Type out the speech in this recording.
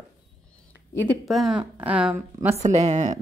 ഇതിപ്പോൾ മസാല.